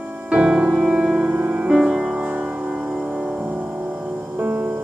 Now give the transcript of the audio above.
(no speech)